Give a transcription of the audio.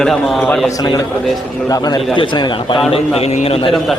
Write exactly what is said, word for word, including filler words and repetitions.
ഒരുപാട് ഭക്ഷണങ്ങൾ പ്രദേശങ്ങൾ അവിടെ നിരത്തി വെച്ചിങ്ങനെ കാണാം. കാണുന്ന ഇങ്ങനെ ഇത്തരം.